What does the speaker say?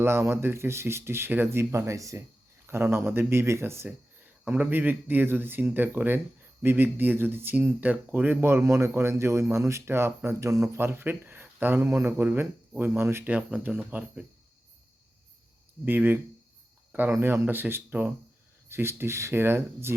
আল্লাহ আমাদেরকে সৃষ্টির সেরা জীব বানাইছে, কারণ আমাদের বিবেক আছে। আমরা বিবেক দিয়ে যদি চিন্তা করেন, বিবেক দিয়ে যদি চিন্তা করে মনে করেন যে ওই মানুষটা আপনার জন্য পারফেক্ট, তাহলে মনে করবেন ওই মানুষটাই আপনার জন্য পারফেক্ট। বিবেক কারণে আমরা শ্রেষ্ঠ, সৃষ্টির সেরা জীব।